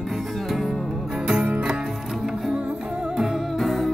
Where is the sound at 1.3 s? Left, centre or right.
Centre.